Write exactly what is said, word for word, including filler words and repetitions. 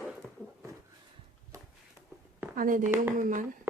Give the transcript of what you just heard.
안에 내용물만.